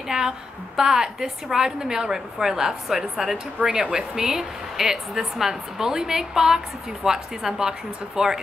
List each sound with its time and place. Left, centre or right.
0.1 s a sound: right
0.7 s speech: centre
3.5 s speech: right
3.8 s speech: centre